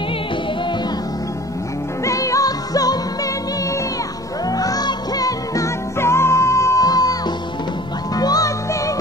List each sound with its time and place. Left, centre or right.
2.0 s music: left
4.5 s music: left
5.9 s music: left